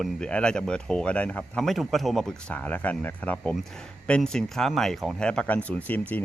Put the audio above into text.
หรือ add ไลน์จากเบอร์โทรก็ได้นะครับทำไม่ถูกก็โทรมาปรึกษาแล้วกันนะครับผมเป็นสินค้าใหม่ของแท้ประกันศูนย์ CMG.